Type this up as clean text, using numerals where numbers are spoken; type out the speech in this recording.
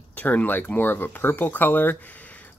Turn like more of a purple color.